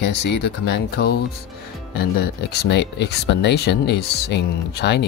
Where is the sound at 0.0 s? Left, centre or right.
Left.